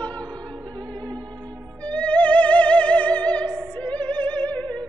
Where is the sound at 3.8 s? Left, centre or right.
Left.